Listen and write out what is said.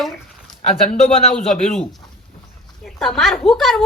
આ ઝંડો બનાવું છો ભેરું. એ તમાર શું કરવું?